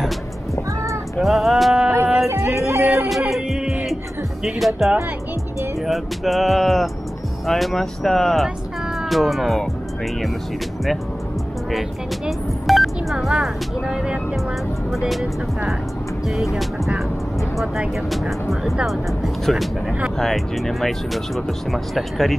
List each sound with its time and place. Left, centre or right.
1.2 s music: centre
2.2 s music: right
3.1 s music: centre
4.6 s speech: centre
12.3 s music: centre
13.3 s speech: centre
14.9 s speech: centre
17.6 s speech: centre